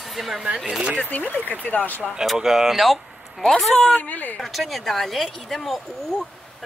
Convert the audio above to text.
Zimmermann. Jesmo te snimili kad si došla? Evo ga. Nope. Bonsoir. Snimili. Trčanje dalje, idemo u